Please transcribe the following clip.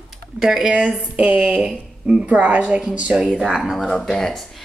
There is a garage. I can show you that in a little bit.